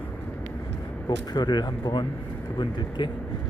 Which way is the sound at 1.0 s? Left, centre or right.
Left.